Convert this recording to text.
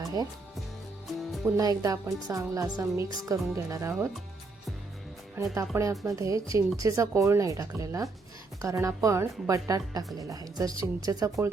आहे. पुन्हा एकदा आपण चांगला असा मिक्स करून घेणार आहोत. आणि आता आपण यामध्ये चिंचेचा कोळ नाही टाकलेला, कारण आपण बटाट टाकलेला आहे. जर चिंचेचा कोळ